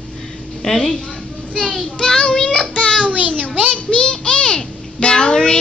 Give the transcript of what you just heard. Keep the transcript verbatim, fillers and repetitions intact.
Ready? Say, ballerina, ballerina, let me in. Ballerina.